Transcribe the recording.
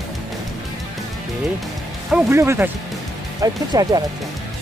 오케이. 한번 굴려보세요, 다시. 아직 터치하지 않았죠.